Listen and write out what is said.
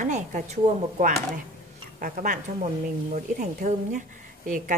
Này, cà chua một quả này. Và các bạn cho một mình một ít hành thơm nhé. Vì cà